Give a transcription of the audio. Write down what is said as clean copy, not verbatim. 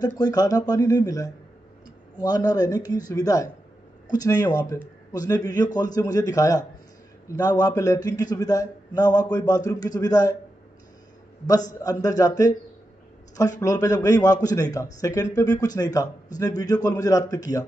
तक कोई खाना पानी नहीं मिला है, वहाँ ना रहने की सुविधा है, कुछ नहीं है वहाँ पे। उसने वीडियो कॉल से मुझे दिखाया, ना वहाँ पे लेटरिन की सुविधा है, ना वहाँ कोई बाथरूम की सुविधा है। बस अंदर जाते फर्स्ट फ्लोर पे जब गई वहाँ कुछ नहीं था, सेकंड पे भी कुछ नहीं था। उसने वीडियो कॉल मुझे रात पे किया।